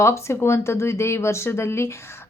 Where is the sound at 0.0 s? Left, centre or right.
Left.